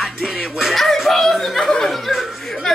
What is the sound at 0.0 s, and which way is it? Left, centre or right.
A man's voice, centre.